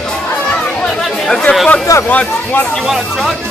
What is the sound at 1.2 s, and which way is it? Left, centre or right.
Speech, centre.